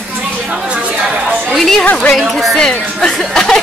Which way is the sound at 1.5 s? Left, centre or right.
Centre.